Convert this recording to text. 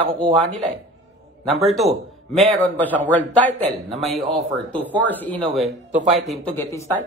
Nakukuha nila eh. Number two, meron ba siyang world title na may offer to force Inoue to fight him to get his title?